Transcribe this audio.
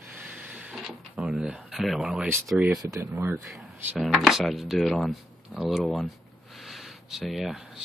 I didn't want to waste 3 if it didn't work, so I decided to do it on a little one. So yeah.